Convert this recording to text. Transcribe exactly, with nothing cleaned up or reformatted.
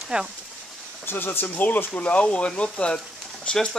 Já. Sem sagt sem Hólaskóli á og er notaður sérstaklega.